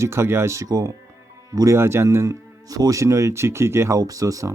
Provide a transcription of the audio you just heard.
정직하게 하시고 무례하지 않는 소신을 지키게 하옵소서.